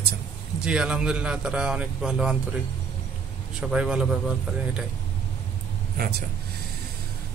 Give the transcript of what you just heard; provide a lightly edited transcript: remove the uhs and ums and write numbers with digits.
জি আলহামদুলিল্লাহ, তারা অনেক ভালো, আন্তরিক, সবাই ভালো ব্যবহার করে, এটাই। আচ্ছা।